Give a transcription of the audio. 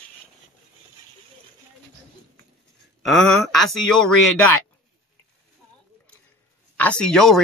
Uh-huh. I see your red dot. I see your